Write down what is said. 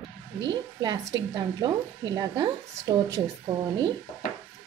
ఇది ప్లాస్టిక్ దాంట్లో ఇలాగా స్టోర్ చేసుకోవాలి.